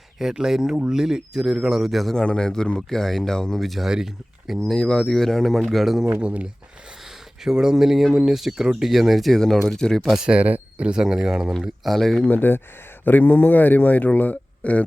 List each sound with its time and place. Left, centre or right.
0.2 s speech: centre
2.1 s speech: centre
3.6 s speech: centre
4.6 s speech: centre
6.2 s speech: right
7.4 s speech: centre
9.4 s speech: centre
10.0 s speech: centre
10.2 s speech: right
11.6 s speech: centre
12.2 s speech: left